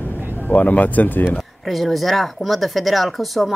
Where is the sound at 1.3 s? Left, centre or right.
Centre.